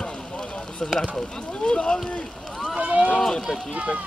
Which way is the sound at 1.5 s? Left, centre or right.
Left.